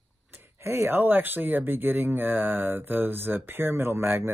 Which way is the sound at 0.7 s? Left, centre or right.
Right.